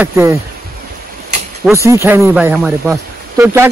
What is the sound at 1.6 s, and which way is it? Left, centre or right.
Speech, centre.